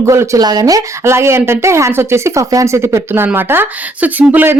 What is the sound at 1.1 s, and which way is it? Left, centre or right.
Speech, right.